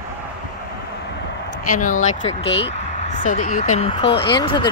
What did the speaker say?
And an electric gate so that you can pull into the